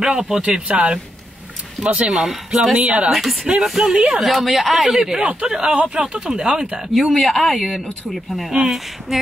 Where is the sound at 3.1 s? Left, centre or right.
Centre.